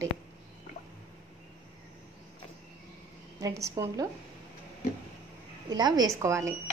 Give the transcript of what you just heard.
2 స్పూన్లు ఇలా వేసుకోవాలి.